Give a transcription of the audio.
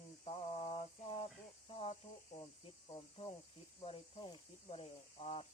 ต่อสาธุสาธุโอมสิทธิ์โอมทงสิทธิ์บริทงสิทธิ์บริองอาบ